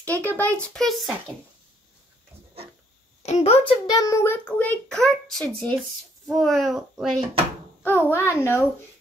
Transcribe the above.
gigabytes per second. And both of them look like cartridges for, like, oh, I know,